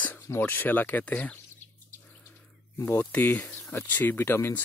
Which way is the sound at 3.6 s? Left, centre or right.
Left.